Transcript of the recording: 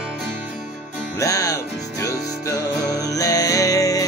Well, I was just a lad.